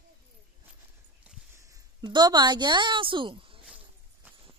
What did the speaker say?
दो आ गया आंसू।